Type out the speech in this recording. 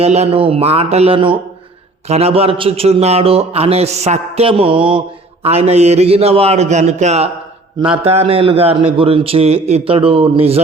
మాటలను కనబరుచుచున్నాడు అనే సత్యము ఆయన ఎరిగినవాడు కనుక నతానేలు గారిని గురించి ఇతడు నిజ.